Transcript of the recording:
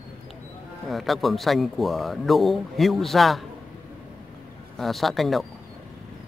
Tác phẩm xanh của Đỗ Hữu Gia, xã Canh Nậu.